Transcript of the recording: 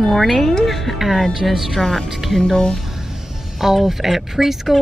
Morning. I just dropped Kyndal off at preschool.